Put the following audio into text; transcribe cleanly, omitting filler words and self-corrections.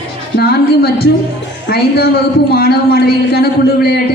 4 மற்றும் 5ஆம் வகுப்பு மாணவ மாணவிகளுக்கான குழு விளையாட்டு.